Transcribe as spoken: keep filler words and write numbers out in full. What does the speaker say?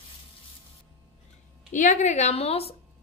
Y agregamos